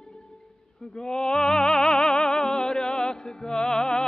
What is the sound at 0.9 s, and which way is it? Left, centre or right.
Music, centre.